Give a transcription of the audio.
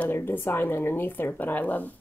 Another design underneath there, but I love